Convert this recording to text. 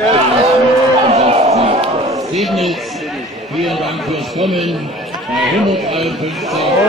Sebnitz, vielen Dank fürs Kommen. Bei 153.